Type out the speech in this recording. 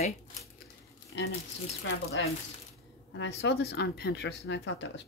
And some scrambled eggs. And I saw this on Pinterest and I thought that was